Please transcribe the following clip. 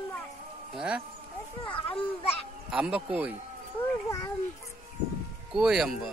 হ্যাঁ, আম্বা কই? কই আম্বা?